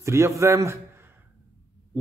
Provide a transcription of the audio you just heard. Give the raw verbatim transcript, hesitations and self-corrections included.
Three of them.